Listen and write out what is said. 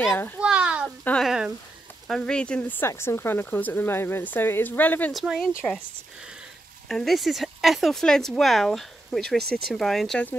Yeah. I am. I'm reading the Saxon Chronicles at the moment, so it is relevant to my interests. And this is Aethelflaed's well, which we're sitting by, and Jasmine